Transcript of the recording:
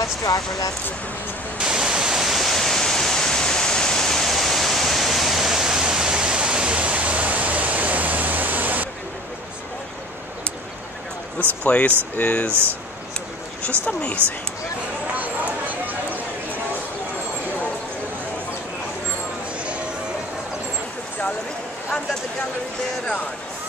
Bus driver left with the main thing. This place is just amazing. Gallery, and at the gallery there are.